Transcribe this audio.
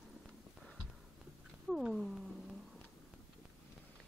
Oh.